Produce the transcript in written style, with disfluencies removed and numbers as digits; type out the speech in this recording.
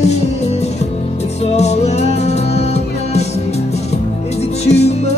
It's all I'm asking. Is it too much?